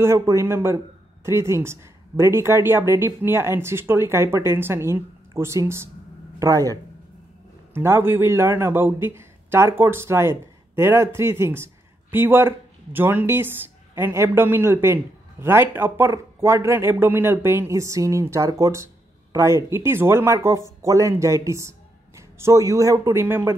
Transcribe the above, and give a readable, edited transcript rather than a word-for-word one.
You have to remember three things: bradycardia, bradypnea and systolic hypertension in Cushing's triad. Now we will learn about the Charcot's triad. There are three things: fever, jaundice and abdominal pain. Right upper quadrant abdominal pain is seen in Charcot's triad. It is hallmark of cholangitis. So you have to remember.